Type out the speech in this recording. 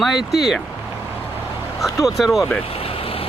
Знайти, хто це робить.